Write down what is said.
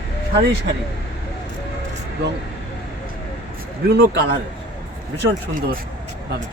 সারি সারি এবং বিভিন্ন কালারের ভীষণ সুন্দরভাবে।